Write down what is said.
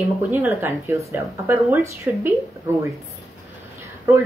കുഞ്ഞുങ്ങൾ കൺഫ്യൂസ്ഡ് ആവും. അപ്പൊ rules should be rules.